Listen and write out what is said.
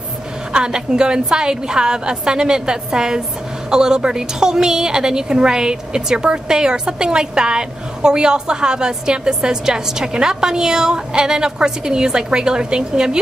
That can go inside. We have a sentiment that says, a little birdie told me, and then you can write, it's your birthday or something like that. Or we also have a stamp that says, just checking up on you. And then of course you can use like regular thinking of you.